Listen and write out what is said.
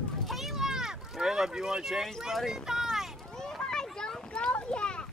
Caleb! Caleb, do you want to change, buddy? Levi, don't go yet.